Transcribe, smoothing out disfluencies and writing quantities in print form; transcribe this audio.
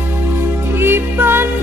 Di